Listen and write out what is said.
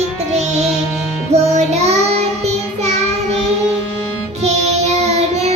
रे बोलते सारे खेळण्या.